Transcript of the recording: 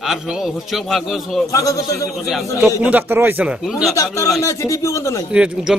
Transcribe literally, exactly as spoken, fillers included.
আর সব কাগজ কাগজপত্র তো কোনো ডাক্তারও আইছে না? কোনো ডাক্তারও নাই, সিডিপিও বন্ধ নাই।